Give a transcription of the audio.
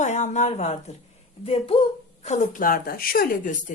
Bayanlar vardır. Ve bu kalıplarda şöyle göstereyim.